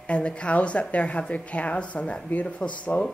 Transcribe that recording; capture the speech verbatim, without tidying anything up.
And the cows up there have their calves on that beautiful slope.